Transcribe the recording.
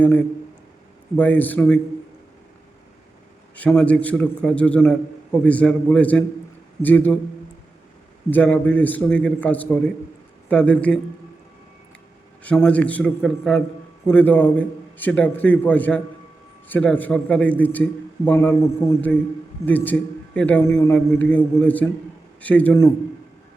ইউনিয়নের বা এই শ্রমিক সামাজিক সুরক্ষা যোজনার অফিসার বলেছেন, যেহেতু যারা বিড়ি শ্রমিকের কাজ করে তাদেরকে সামাজিক সুরক্ষার কার্ড করে দেওয়া হবে, সেটা ফ্রি পয়সা, সেটা সরকারই দিচ্ছে, বাংলার মুখ্যমন্ত্রী দিচ্ছে, এটা উনি ওনার মিটিংয়েও বলেছেন। সেই জন্য।